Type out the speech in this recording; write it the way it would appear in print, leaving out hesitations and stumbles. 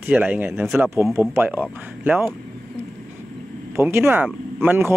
ที่จะไหลยังไงแต่สำหรับผมผมปล่อยออก แล้ว ผมคิดว่ามันคง